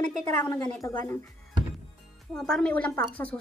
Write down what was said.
Nagtitira ako ng ganito, gawa ng, oh, parang may ulam pa ako sa susunod.